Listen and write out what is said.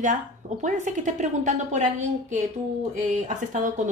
O puede ser que estés preguntando por alguien que tú has estado conociendo.